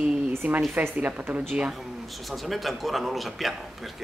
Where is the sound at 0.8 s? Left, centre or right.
Right.